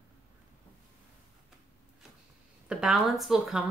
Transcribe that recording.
The balance will come.